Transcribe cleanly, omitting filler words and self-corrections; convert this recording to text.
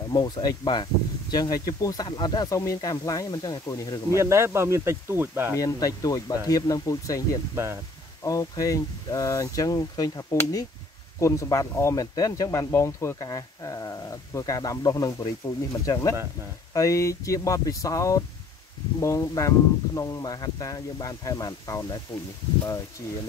ម៉ូសេអិចបាទអញ្ចឹងហើយចំពោះសត្វល្អិតអត់សូវមានការបំផ្លាញមិនអញ្ចឹងឯពូជនេះឬក៏ មានដែរបើមានតិចតួចបាទ មានតិចតួចបើធៀបនឹងពូជផ្សេងទៀត បាទ OK អញ្ចឹងឃើញថាពូជនេះគុណសម្បត្តិល្អមែនទែនអញ្ចឹងបានបងធ្វើការដាំដុះនិងពង្រីកពូជនេះមិនអញ្ចឹងណា បាទបាទ ហើយជាបទពិសោធន៍បងដាំក្នុងមួយហិកតាយើងបានប្រហែលប៉ុន្មានតោនដែរពូជនេះបើជា